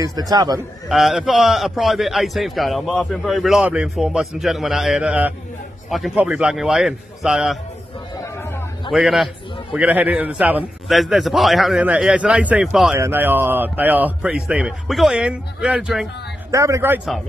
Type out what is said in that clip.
Is the tavern. They've got a private 18th going on, but I've been very reliably informed by some gentlemen out here that I can probably blag my way in. So we're gonna head into the tavern. There's a party happening in there. Yeah, it's an 18th party, and they are pretty steamy. We got in, we had a drink. They're having a great time.